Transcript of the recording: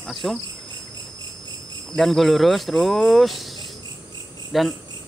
Langsung. Dan gue lurus terus dan.